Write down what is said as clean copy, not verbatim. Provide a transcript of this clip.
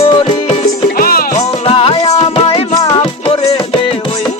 করি, মৌলায় আমায় মাফ করে দে ওই।